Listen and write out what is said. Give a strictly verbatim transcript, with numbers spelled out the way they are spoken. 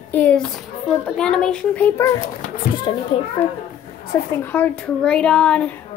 Is flipbook animation paper. It's just any paper. Something hard to write on.